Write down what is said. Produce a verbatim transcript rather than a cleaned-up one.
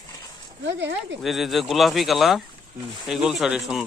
এই যে গোলাপি কালার, এই গোলসাটি সুন্দর।